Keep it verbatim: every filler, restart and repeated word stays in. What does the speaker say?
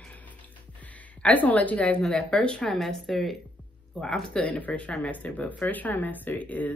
I just wanna let you guys know that first trimester, well, I'm still in the first trimester, but first trimester is